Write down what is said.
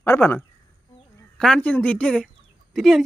ഉറപ്പാണ്? കാണിച്ചു തീറ്റയൊക്കെ തീറ്റ.